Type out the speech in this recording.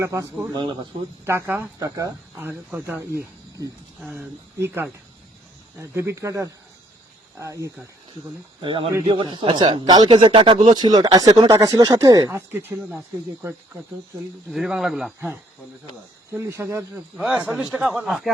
Passport, Bangla passport, টাকা, টাকা, আর কয়টা ই card, debit card আর ইয়ে কার্ড, কি বলে। এই আমার ভিডিও করতেছো? আচ্ছা, কালকে যে টাকাগুলো ছিল, আজকে কোনো টাকা ছিল সাথে? আজকে ছিল না, আজকে যে কত 40 বাংলাগুলা, হ্যাঁ, 40,000। 40 টাকা। আজকে।